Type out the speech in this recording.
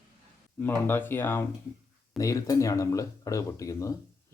നമ്മളുണ്ടാക്കിയ ആ നെയ്യിൽ തന്നെയാണ് നമ്മൾ കടുക് പൊട്ടിക്കുന്നത്.